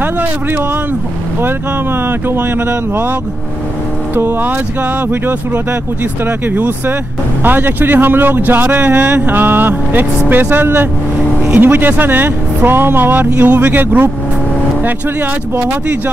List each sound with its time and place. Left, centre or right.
0.0 s a sound: right
2.0 s speech: right
4.1 s speech: right
6.2 s speech: right